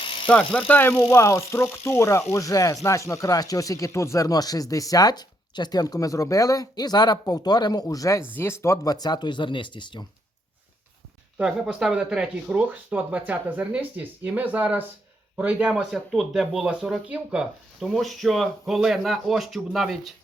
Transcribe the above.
Так, звертаємо увагу, структура вже значно краще, оскільки тут зерно 60. Частинку ми зробили. І зараз повторимо уже зі 120 зернистістю. Так, ми поставили третій круг, 120 зернистість, і ми зараз пройдемося тут, де була сороківка, тому що коли на ощуп навіть.